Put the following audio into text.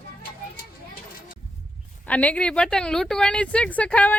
આ નેગરી પતંગ લૂંટવાની જ છે કે સખાવાની?